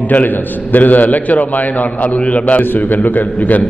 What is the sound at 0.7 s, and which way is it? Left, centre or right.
A man's voice, left.